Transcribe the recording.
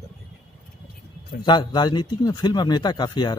राजनीतिक में फिल्म अभिनेता काफी आ रहे।